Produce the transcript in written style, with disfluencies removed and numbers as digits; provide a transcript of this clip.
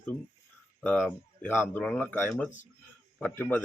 ह्या आंदोलनाला कायमच पाठिंबा.